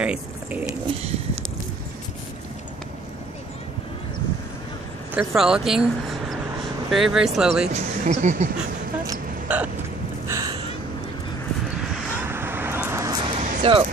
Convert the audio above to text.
Very exciting. They're frolicking very, very slowly. So,